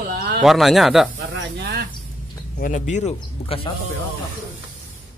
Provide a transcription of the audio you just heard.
Warnanya ada? Warnanya. Warna biru. Bekas apa, Bel?